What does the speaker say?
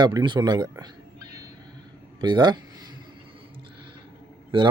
அப்படின்னு சொன்னாங்க. புரியுதா? இது.